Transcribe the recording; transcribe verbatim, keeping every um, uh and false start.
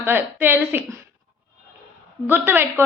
తెలిసి గుర్తుపెట్టుకో.